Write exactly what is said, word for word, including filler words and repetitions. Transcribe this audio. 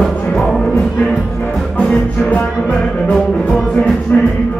You want me? I'm itching like a man and only fuzzy tree.